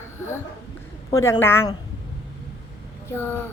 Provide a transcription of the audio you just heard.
พูดดัง ยอ